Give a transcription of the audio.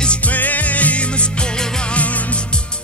Is famous all around.